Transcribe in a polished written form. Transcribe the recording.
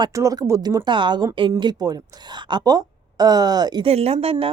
മറ്റുള്ളവർക്ക് ബുദ്ധിമുട്ടാകും എങ്കിൽ പോലും. അപ്പോൾ ഇതെല്ലാം തന്നെ.